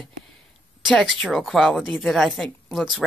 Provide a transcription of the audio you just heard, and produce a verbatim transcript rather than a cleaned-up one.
textural quality that I think looks